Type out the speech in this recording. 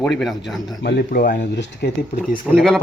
ఓడిపోయినాం. మళ్ళీ ఇప్పుడు ఆయన దృష్టికి అయితే ఇప్పుడు తీసుకు 2000.